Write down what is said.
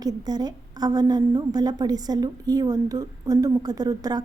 ಗಿದ್ದರೆ ಅವನನ್ನು ಬಲಪಡಿಸಲು ಈ ಒಂದು ಮುಖದ ರುದ್ರಾಕ್ಷಿ.